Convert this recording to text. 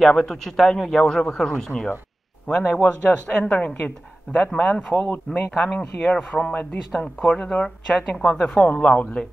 В эту читальню, я уже выхожу из нее. When I was just entering it, that man followed me coming here from a distant corridor, chatting on the phone loudly.